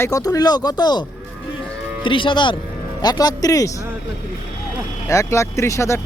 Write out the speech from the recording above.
ভাই কত নিল? কত? 30,000। 1,30,000। 1,30,000।